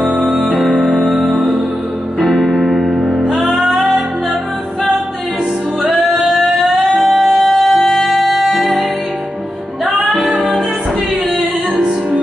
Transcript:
I've never felt this way, and I want this feeling to.